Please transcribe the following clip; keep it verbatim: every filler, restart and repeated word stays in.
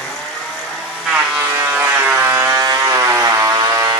(no speech)